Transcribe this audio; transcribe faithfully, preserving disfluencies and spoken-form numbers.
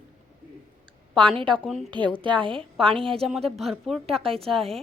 पाणी टाकून ठेवते आहे. पाणी ह्याच्यामध्ये भरपूर टाकायचं आहे.